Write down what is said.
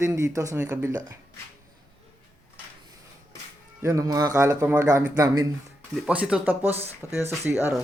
Din dito sa may kabila. Yun, ang mga kalat pa mga gamit namin. Hindi pa kasi ito tapos, pati sa CR. Oh.